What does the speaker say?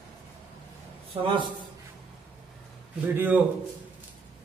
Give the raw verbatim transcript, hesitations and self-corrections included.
समस्त वीडियो।